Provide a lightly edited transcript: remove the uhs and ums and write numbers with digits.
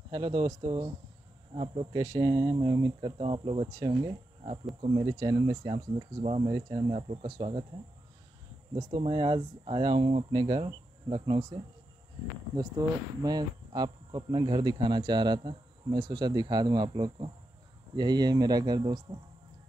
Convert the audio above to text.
Hello दोस्तों, आप लोग कैसे हैं? मैं उम्मीद करता हूँ आप लोग अच्छे होंगे। आप लोग को मेरे चैनल में श्याम सुंदर कुशवाहा मेरे चैनल में आप लोग का स्वागत है। दोस्तों मैं आज आया हूँ अपने घर लखनऊ से। दोस्तों मैं आपको अपना घर दिखाना चाह रहा था, मैं सोचा दिखा दूँ आप लोग को। यही है मेरा घर दोस्तों।